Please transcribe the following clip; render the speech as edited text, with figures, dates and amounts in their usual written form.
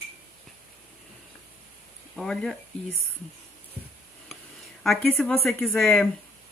Olha isso. Aqui, se você quiser